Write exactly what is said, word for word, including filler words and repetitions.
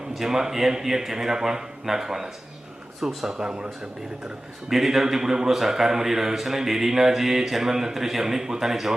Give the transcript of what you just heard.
જેમાં એએમપીઆર કેમેરા પણ નાખવાના છે. શું સહકાર મળે સાહેબ ડેરી તરફથી? શું? ડેરી તરફથી પૂરેપૂરો સહકાર મળી રહ્યો છે અને ડેરીના જે ચેરમેન મંત્રી છે, એમની જ પોતાની જવાબ.